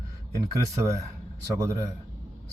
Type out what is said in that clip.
என் கிறிஸ்தவ சகோதர.